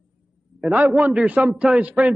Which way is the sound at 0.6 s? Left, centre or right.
Right.